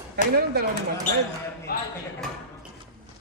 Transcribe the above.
Kayo na lang dalawa ni Manuel.